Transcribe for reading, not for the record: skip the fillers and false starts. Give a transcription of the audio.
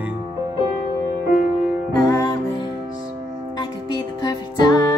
I wish I could be the perfect.